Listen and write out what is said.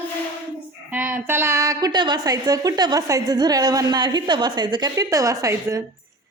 हा, चला, कुठं बसायचं, कुठं बसायचं? झुराळ म्हणणार, इथं बसायचं का तिथं बसायचं?